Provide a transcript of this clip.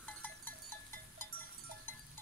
(no speech)